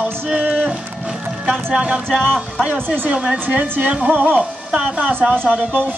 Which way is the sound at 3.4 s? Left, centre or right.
Right.